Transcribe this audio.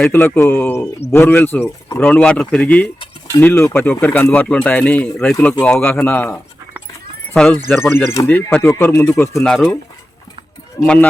రైతులకు borewells ground water పెరిగి నీళ్లు ప్రతి ఒక్కరికి అందుబాటులో ఉంటాయని రైతులకు అవగాహన సదస్సు జరపడం జరిగింది. ప్రతి ఒక్కరు ముందుకు వస్తున్నారు. మొన్న.